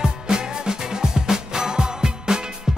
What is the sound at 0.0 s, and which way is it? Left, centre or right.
Music, centre.